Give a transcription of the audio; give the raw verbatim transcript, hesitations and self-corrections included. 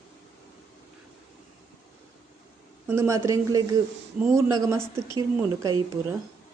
ಉಂದು ಮಾತ್ರ ಎಂಕ್ಲೆಗ್ ಮೂರ್ನಗ ಮಸ್ತ್ ಕಿರ್ಮುಂಡು ಕೈ ಪೂರ.